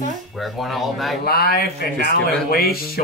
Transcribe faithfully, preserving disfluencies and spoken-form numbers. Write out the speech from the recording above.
We're going all night. Life and now I'm way short.